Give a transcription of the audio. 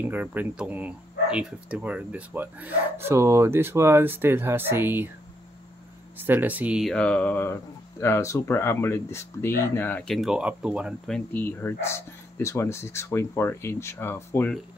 Fingerprint tong A54, this one. So this one still has a Super AMOLED display na can go up to 120 Hz. This one is 6.4 inch full.